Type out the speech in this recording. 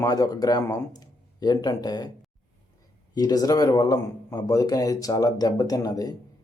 మాది ఒక గ్రామం. ఏంటంటే ఈ రిజర్వేర్ వల్ల మా బతుకు అనేది చాలా దెబ్బతిన్నది.